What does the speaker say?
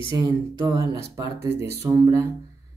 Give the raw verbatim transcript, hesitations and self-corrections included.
En todas las partes de sombra.